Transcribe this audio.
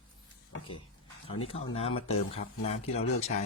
โอเค คราวนี้ก็เอาน้ำมาเติมครับ น้ำที่เราเลือกใช้